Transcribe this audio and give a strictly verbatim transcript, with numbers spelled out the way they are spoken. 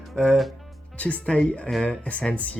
E, czystej e, esencji.